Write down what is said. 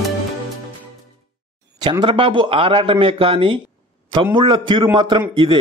చంద్రబాబు ఆరాటమే కానీ తమ్ముళ్ల తీరు మాత్రం ఇదే.